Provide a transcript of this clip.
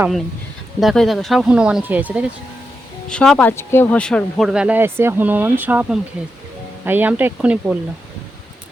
আম নেই। দেখো, এই দেখো, সব হনুমান খেয়েছে, দেখেছো? সব আজকে ভোরবেলা এসে হনুমান সব আম খেয়েছে। আর এই আমটা এক্ষুনি পড়লো।